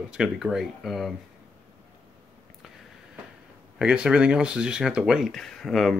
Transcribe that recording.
It's going to be great. I guess everything else is just going to have to wait.